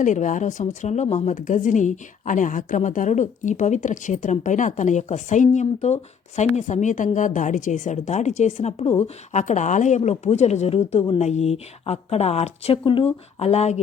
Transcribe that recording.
26వ సంవత్సరంలో మహమ్మద్ గజనీ అనే ఆక్రమదారుడు ఈ పవిత్ర క్షేత్రం పైన తన యొక్క సైన్యంతో సైన్య సమేతంగా దాడి చేశాడు. దాడి చేసినప్పుడు అక్కడ ఆలయంలో పూజలు జరుగుతూ ఉన్నాయి. అక్కడ అర్చకులు అలాగే.